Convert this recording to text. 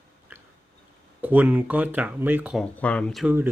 คุณก็จะไม่ขอความช่วยเหลือ